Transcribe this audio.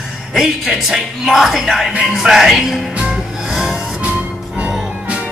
He can take my name in vain.